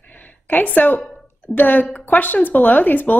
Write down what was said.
Okay, so the questions below, these bullet